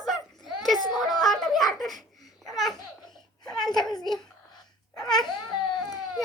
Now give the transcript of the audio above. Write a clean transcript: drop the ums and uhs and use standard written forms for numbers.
Kesin oralarda bir yerdir. Hemen. Hemen temizleyeyim. Hemen.